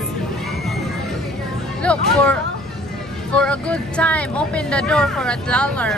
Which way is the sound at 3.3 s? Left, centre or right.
Centre.